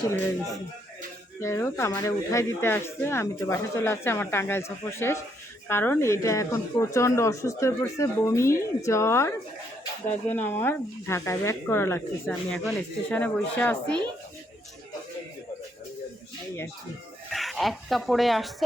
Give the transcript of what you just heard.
হয়ে গেছে। যাই হোক, আমারে উঠাই দিতে আসছে, আমি তো বাসা চলে আসছি। আমার টাঙ্গাইল সফর শেষ, কারণ এটা এখন প্রচণ্ড অসুস্থ হয়ে পড়ছে, বমি, জ্বর, তার জন্য আমার ঢাকায় ব্যাক করা লাগতেছে। আমি এখন স্টেশনে বসে আছি, এই আর কি। এক কাপড়ে আসছে।